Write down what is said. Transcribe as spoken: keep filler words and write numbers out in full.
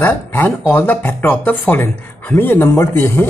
Find all the factor of the following. हमें ये number दिए हैं।